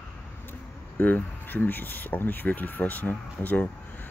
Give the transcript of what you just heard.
Für mich ist es auch nicht wirklich was, ne? Also.